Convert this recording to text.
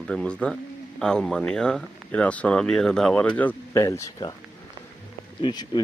Vardığımızda Almanya, biraz sonra bir yere daha varacağız, Belçika. 3.